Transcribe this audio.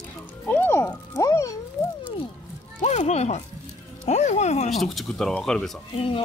おお、はいはいはい。はいはいはい。一口食ったらわかるべさ。